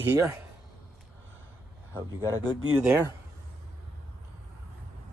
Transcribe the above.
Here. Hope you got a good view there.